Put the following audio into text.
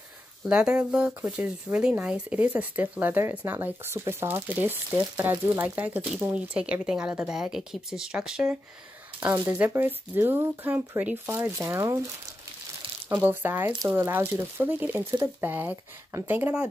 leather look, which is really nice. It is a stiff leather. It's not like super soft. It is stiff, but I do like that because even when you take everything out of the bag, it keeps its structure. The zippers do come pretty far down on both sides, so it allows you to fully get into the bag. I'm thinking about